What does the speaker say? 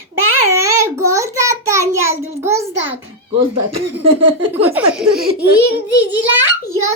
Ben Gozdak'tan geldim. Gozdak. Gozdak. Gozdak nereye? Yindiciler.